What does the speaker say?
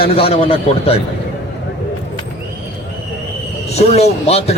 ಅನುದಾನವನ್ನು ಕೊಡ್ತಾ ಇಲ್ಲ. ಸುಳ್ಳು ಮಾತು.